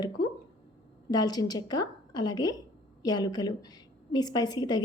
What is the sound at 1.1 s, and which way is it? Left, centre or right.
A woman's voice, centre.